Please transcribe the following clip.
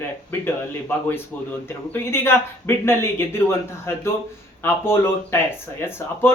ಬಿಡ್ ಅಲ್ಲಿ ಭಾಗವಹಿಸಬಹುದು ಅಂತ ಹೇಳ್ಬಿಟ್ಟು. ಇದೀಗ ಬಿಡ್ನಲ್ಲಿ ಗೆದ್ದಿರುವಂತಹದ್ದು Apollo tyres. S, Apollo.